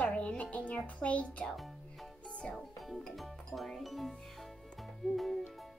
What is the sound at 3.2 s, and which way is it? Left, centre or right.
Music, centre.